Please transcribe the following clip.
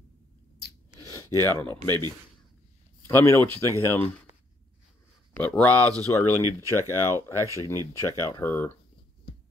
Yeah, I don't know. Maybe. Let me know what you think of him. But Roz is who I really need to check out. I actually need to check out her.